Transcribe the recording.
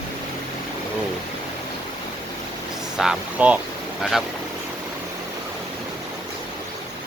โอ้ สามคอกนะครับ